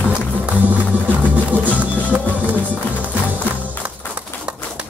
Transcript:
Гучніше оплески.